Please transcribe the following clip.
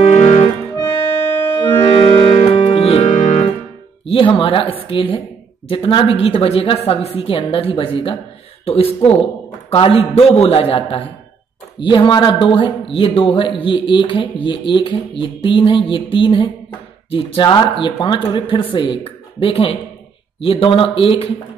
ये हमारा स्केल है। जितना भी गीत बजेगा सब इसी के अंदर ही बजेगा। तो इसको काली दो बोला जाता है। ये हमारा दो है, ये दो है, ये एक है, ये एक है, ये तीन है, ये तीन है, ये चार, ये पांच और ये फिर से एक। देखें ये दोनों एक है।